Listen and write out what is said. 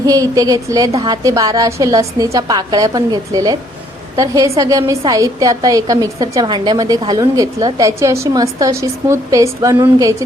हे इथे घेतले 10 ते 12 असे लसणीच्या पाकळ्या पण घेतलेल्या आहेत. तर हे सगळे मी साहित्य आता एका मिक्सरच्या भांड्यामध्ये घालून घेतलं. त्याची अशी मस्त अशी स्मूथ पेस्ट बनवून घ्यायची.